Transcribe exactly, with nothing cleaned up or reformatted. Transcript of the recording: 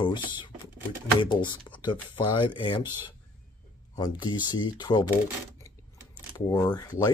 Posts, which enables up to five amps on D C twelve volt for light.